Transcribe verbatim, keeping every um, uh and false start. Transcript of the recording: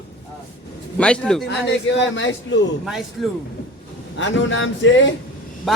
માછલું. આને કહેવાય માછલું. માછલું. આનું નામ છે.